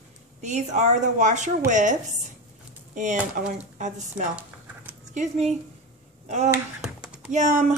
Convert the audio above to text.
These are the Washer Whiffz, and I have the smell. Excuse me. Oh, yum.